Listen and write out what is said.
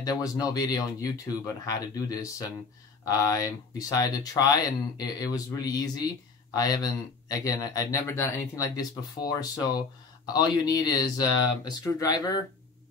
There was no video on YouTube on how to do this, and I decided to try, and it was really easy. I haven't, again, I'd never done anything like this before, so all you need is a screwdriver.